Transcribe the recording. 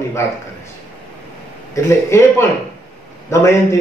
વાત કરે છે. એટલે એ પણ દમયંતી.